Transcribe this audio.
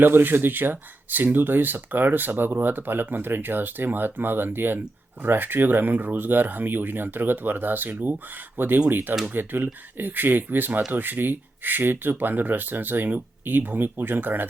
जिल्हा परिषदेच्या सिंधुताई सपकाळ सभागृहात पालकमंत्र्यांच्या हस्ते महात्मा गांधी राष्ट्रीय ग्रामीण रोजगार हमी योजनेअंतर्गत वर्धा, सेलू व देवळी तालुक्यातील 121 मातोश्री शेत पांदन रस्त्यांचं ई भूमिपूजन करण्यात.